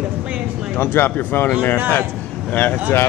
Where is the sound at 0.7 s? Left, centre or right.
Left.